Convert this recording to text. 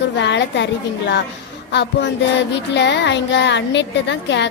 ஒரு வேலை தருவீங்களா? அப்போ அந்த வீட்டில் எங்கள் அண்ணன்ட்ட தான்.